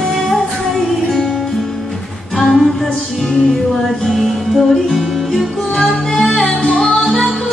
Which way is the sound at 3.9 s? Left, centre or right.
Centre.